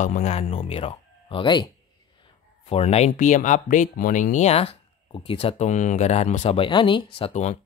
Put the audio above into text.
Mga numero. Okay. For 9 PM update, morning niya, kung kinsa tong ganahan mo sabay ani sa tuwang.